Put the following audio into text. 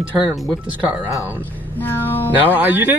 Turn and whip this car around. No. No, you didn't.